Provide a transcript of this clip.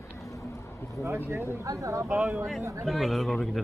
Türbelere doğru gidelim.